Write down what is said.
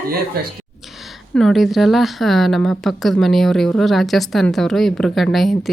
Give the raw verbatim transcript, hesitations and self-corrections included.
ನೋಡಿದ್ರಲ್ಲ, ನಮ್ಮ ಪಕ್ಕದ ಮನೆಯವರು ಇವರು, ರಾಜಸ್ಥಾನದವರು, ಇಬ್ಬರು ಗಂಡ ಹೆಂಡತಿ.